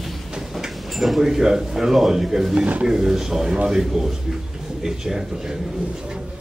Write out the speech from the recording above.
Dopodiché la logica di spendere del soldo ha dei costi, e certo che ha dei costi.